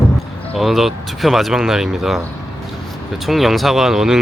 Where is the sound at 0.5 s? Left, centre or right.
Centre.